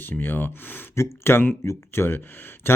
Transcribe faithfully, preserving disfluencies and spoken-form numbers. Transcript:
육 장 육 절.